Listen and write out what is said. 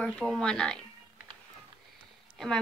419. And my